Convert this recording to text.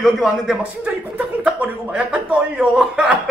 여기 왔는데 막 심장이 콩닥콩닥거리고 막 약간 떨려.